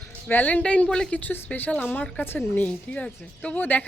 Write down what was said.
Valentine বলে কিছু special আমার কাছে নেই, ঠিক আছে, তবুও দেখা।